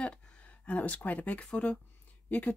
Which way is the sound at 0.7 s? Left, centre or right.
Left.